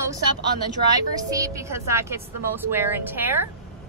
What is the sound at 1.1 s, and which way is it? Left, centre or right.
Speech, centre.